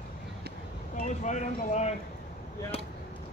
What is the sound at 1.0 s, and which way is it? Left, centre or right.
Speech, left.